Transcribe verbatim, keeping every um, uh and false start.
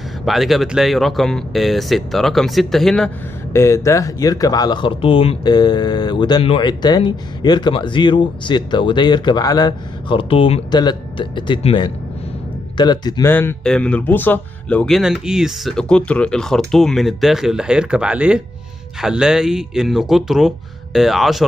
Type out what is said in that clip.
بعد كده بتلاقي رقم ستة. رقم ستة هنا ده يركب على خرطوم، وده النوع الثاني يركب زيرو ستة، وده يركب على خرطوم تلات تتمان، تلات تتمان من البوصة. لو جينا نقيس قطر الخرطوم من الداخل اللي هيركب عليه هنلاقي انه قطرة عشرة.